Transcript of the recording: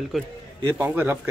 बिल्कुल। ये पाँव का रब।